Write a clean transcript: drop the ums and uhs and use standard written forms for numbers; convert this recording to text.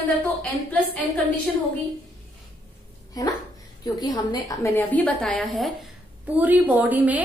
अंदर तो n plus n condition होगी, है ना, क्योंकि मैंने अभी बताया है पूरी बॉडी में।